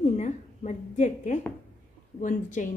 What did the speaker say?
ಇನ್ನು ಮಧ್ಯಕ್ಕೆ ಒಂದು ಚೈನ್.